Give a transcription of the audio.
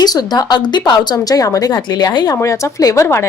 ही सुद्धा अगदी पाव चमचा यामध्ये घातलेली आहे, यामुळे याचा फ्लेवर वाढायला.